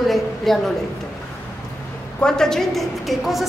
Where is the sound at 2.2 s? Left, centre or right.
Centre.